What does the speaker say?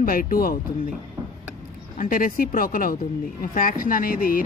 By 2 అవుతుంది, అంటే reciprocal అవుతుంది. ఫ్రాక్షన్ అనేది.